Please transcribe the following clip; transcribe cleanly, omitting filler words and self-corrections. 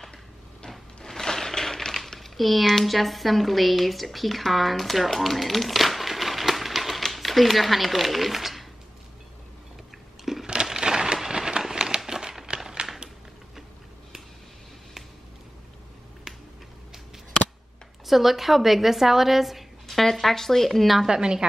And just some glazed pecans or almonds. These are honey glazed. So look how big this salad is, and it's actually not that many calories.